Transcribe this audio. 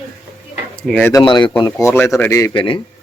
ఇకైతే మనకి కొన్ని కూరలు అయితే రెడీ అయిపోయినాయి.